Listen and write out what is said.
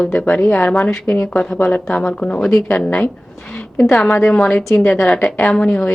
বলতে পারি। আর মানুষকে নিয়ে কথা বলার তো আমার কোনো অধিকার নাই, কিন্তু আমাদের মনের চিন্তাধারাটা এমনই হয়ে।